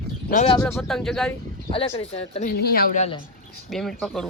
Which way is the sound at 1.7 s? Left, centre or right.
Centre.